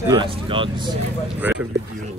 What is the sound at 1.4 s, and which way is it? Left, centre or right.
Speech, centre.